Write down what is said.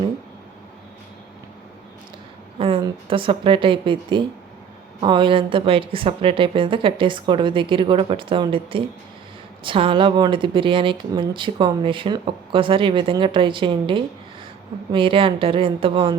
అదంతా సపరేట్ అయిపోద్ది. ఆయిల్ అంతా బయటికి సపరేట్ అయిపోయింది. కట్టేసుకోవడం దగ్గర కూడా పడుతూ ఉండిద్ది. చాలా బాగుండిద్ది. బిర్యానీకి మంచి కాంబినేషన్. ఒక్కసారి ఈ విధంగా ట్రై చేయండి, మీరే అంటారు ఎంత బాగుంది.